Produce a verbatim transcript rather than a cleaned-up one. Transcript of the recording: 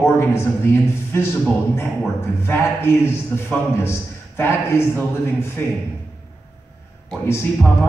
Organism, the invisible network, that is the fungus. That is the living thing. What you see pop up.